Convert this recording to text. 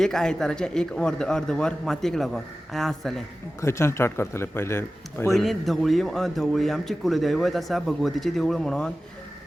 एक आयताराचें एक अर्द वर मातयेक लागोन हें आसतलें. खंयच्यान स्टार्ट करतले पयले? पयलीं धवळी आमची कुलदैवत आसा भगवतीचें देवूळ म्हणोन.